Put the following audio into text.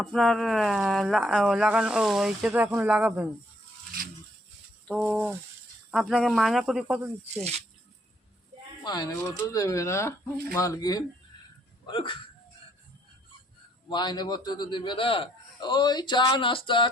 আপনার লাগানো, ও এইটা তো এখন লাগাবেন, তো আপনাকে মাইনা করে কত দিচ্ছে? মাইনে পত্র দেবে না মালকিন, মাইনে পত্র তো দেবে না, ওই চা নাস্তা।